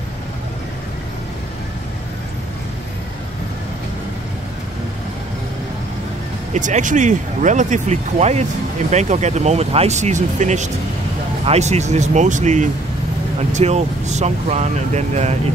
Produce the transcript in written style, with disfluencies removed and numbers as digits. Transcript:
It's actually relatively quiet in Bangkok at the moment. High season finished. High season is mostly until Songkran, and then it